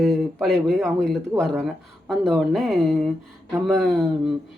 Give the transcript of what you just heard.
பழைய போய் அவங்க இல்லத்துக்கு வர்றாங்க. வந்தோடனே நம்ம.